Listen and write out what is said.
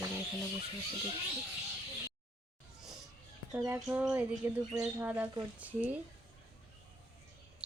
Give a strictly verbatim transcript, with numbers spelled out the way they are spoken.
এখানে বসে বসে দেখছি। তো দেখো, এদিকে দুপুরের খাওয়া দাওয়া করছি।